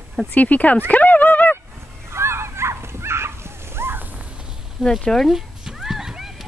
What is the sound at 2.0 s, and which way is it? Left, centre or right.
Dog, right.